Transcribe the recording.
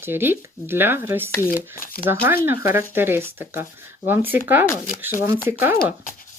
Рік для Росії. Загальна характеристика. Вам цікаво? Якщо вам цікаво,